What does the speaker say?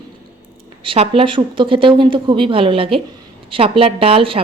শাপলার শুক্তো খেতেও কিন্তু খুবই ভালো লাগে। শাপলার ডাল,